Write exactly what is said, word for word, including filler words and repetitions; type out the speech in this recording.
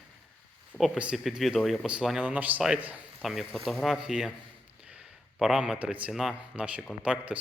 В описі під відео є посилання на наш сайт, там є фотографії, параметри, ціна, наші контакти.